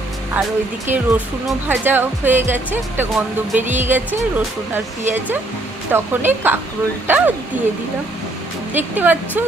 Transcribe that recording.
আর ওইদিকে রসুনও ভাজা হয়ে গেছে, একটা গন্ধ বেরিয়ে গেছে রসুন আর পেঁয়াজে, তখনই কাঁকরোলটা দিয়ে দিলাম। দেখতে পাচ্ছ।